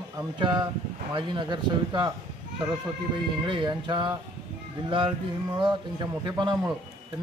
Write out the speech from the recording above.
आमच्या माजी नगरसेविका सरस्वतीबाई इंगळे यांच्या दिलदारीमुळं, त्यांच्या मोठेपणामुळं.